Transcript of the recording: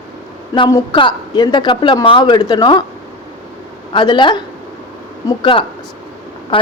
நான் முக்கா எந்த கப்பில் மாவு எடுத்தனோ அதில் முக்கா.